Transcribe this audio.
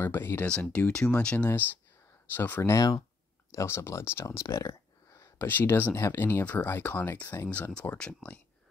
But he doesn't do too much in this. So for now, Elsa Bloodstone's better. But she doesn't have any of her iconic things, unfortunately.